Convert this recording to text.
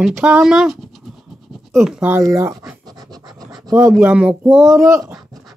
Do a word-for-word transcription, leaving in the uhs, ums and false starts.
Montana e palla. Poi abbiamo cuore.